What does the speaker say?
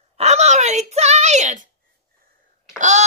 I'm already tired.